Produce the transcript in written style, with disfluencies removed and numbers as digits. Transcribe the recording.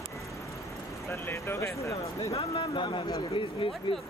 Sir लेते हो क्या sir? Ma'am ma'am ma'am, please please please.